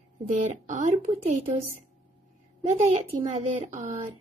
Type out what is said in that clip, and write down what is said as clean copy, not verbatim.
There are potatoes. ماذا يأتي مع there are؟